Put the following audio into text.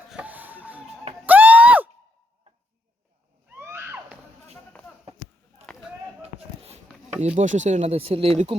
এই বয়সে ছেলে না ছেলে এরকম।